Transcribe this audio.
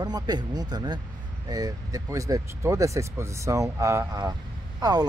Agora uma pergunta, né? Depois de toda essa exposição, a aula